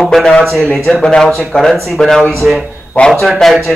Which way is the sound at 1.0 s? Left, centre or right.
Centre.